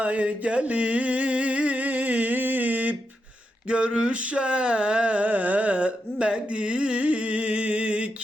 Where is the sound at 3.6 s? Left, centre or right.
Right.